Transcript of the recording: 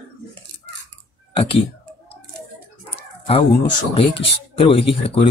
Aquí, A1 sobre X, pero X, recuerden.